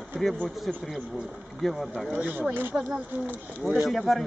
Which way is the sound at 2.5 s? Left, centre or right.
Right.